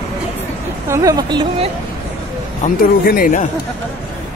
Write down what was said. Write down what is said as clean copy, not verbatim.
हमें मालूम है। हम तो रुके नहीं ना।